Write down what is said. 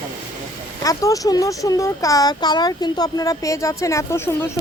এত সুন্দর সুন্দর কালার কিন্তু আপনারা পেয়ে যাচ্ছেন, এত সুন্দর।